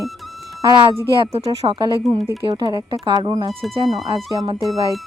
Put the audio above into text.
আর আজকে এতটা সকালে ঘুম থেকে ওঠার একটা কারণ আছে জানো, আজকে আমাদের বাড়িতে।